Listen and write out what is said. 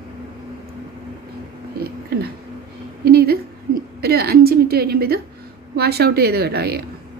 കണ്ടോ? ഇനി ഇത് ഒരു 5 മിനിറ്റ് കഴിയുമ്പോൾ ഇത് വാഷ് ഔട്ട് ചെയ്ത് കളയുക.